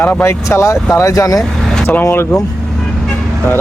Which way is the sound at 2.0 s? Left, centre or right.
Left.